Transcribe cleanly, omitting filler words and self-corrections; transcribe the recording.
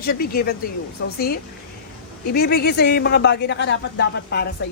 Should be given to you. So see, ibibigay sa iyo yung mga bagay na karapat-dapat para sa iyo.